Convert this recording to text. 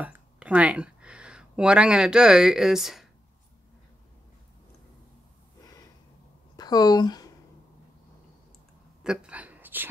Plane. What I'm going to do is pull the